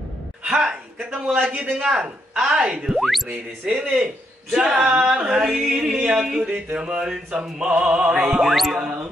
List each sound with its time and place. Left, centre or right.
0.5 s music: centre
1.1 s speech: centre
8.3 s music: centre